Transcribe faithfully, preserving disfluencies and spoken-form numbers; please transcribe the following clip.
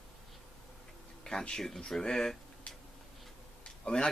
Can't shoot them through here. I mean, I